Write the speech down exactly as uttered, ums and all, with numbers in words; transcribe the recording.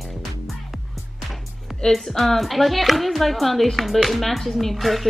It's um like it is like foundation, but it matches me perfectly.